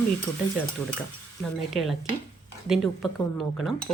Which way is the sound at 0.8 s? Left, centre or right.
Centre.